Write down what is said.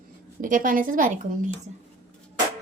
बिगर पाण्याचंच बारीक करून घ्यायचं.